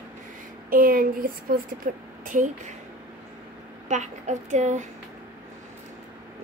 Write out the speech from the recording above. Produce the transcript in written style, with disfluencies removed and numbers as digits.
And you're supposed to put tape back of the.